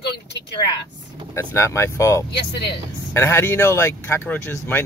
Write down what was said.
Going to kick your ass. That's not my fault. Yes, it is. And how do you know, like, cockroaches might